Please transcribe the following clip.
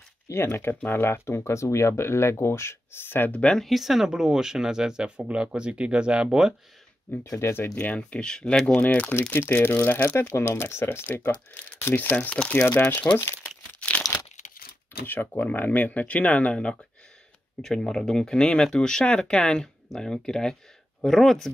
Ilyeneket már láttunk az újabb Legós szettben, hiszen a Blue Ocean az ezzel foglalkozik igazából, úgyhogy ez egy ilyen kis Lego nélküli kitérő lehetett, gondolom megszerezték a licenszt a kiadáshoz, és akkor már miért ne csinálnának, úgyhogy maradunk németül. Sárkány, nagyon király.